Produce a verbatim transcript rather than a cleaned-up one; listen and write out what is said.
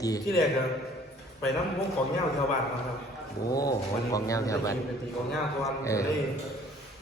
ที่แรกก็ไปน้ำวงกองเหย้าแถวบ้านนะครับ โอ้วงกองยาวแถวบ้าน ไปตีกองเหย้าก่อน เออ เลย